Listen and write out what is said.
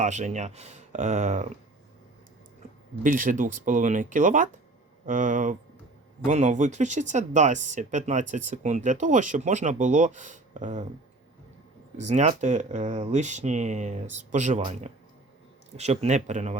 Більше 2,5 кВт, воно виключиться, дасть 15 секунд для того, щоб можна було зняти лишнє споживання, щоб не перенавантажити.